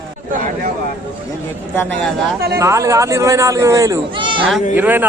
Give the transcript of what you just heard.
నేను చెప్తాను కదా. 4 6 24,000. 24.